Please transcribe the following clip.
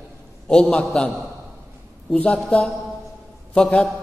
olmaktan uzakta, fakat.